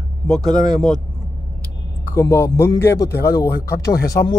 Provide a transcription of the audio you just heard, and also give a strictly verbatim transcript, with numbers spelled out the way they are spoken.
뭐 그다음에 뭐 그 뭐 멍게부터 해가지고 각종 해산물.